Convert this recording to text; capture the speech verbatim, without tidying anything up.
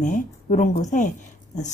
이런 곳에.